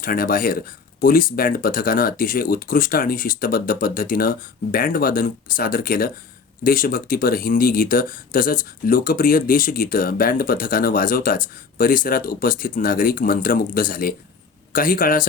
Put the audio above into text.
ठाण्याबाहेर police band पथकानं अतिशय उत्कृष्ट आणि शिस्तबद्ध पद्धतीनं बँड वादन सादर केलं. देशभक्तीपर हिंदी गीतं तसंच लोकप्रिय देशगीतं बँड पथकानं वाजवताच परिसरात उपस्थित नागरिक मंत्रमुग्ध झाले. काही काळासाठी.